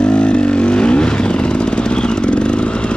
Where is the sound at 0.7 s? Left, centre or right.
Left.